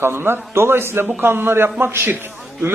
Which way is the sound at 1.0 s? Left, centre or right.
Right.